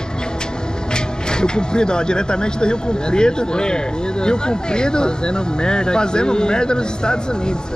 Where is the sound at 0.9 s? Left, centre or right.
Left.